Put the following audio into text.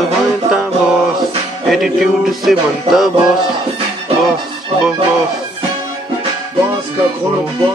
बनता boss, attitude से बनता boss, boss boss boss. Boss का खून।